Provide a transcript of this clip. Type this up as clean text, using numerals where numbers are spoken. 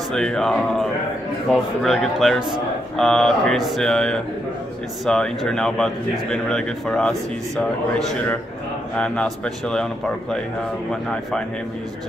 Both really good players. Pierce is injured now, but he's been really good for us. He's a great shooter, and especially on a power play, when I find him, he's